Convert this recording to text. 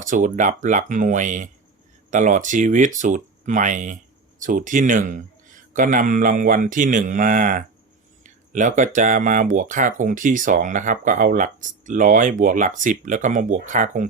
สูตรดับหลักหน่วย ตลอดชีวิตสูตรใหม่สูตรที่ 1 ก็นำรางวัลที่ 1 มา แล้วก็จะมาบวกค่าคงที่ 2 นะครับ ก็เอาหลักร้อยบวกหลัก 10 แล้วก็มาบวกค่าคง